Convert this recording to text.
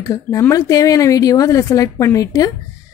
நம்மளுக்கு தேவையான வீடியோவை அதில் செலக்ட் பண்ணிவிட்டு.